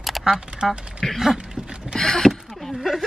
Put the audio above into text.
Ha, ha, ha.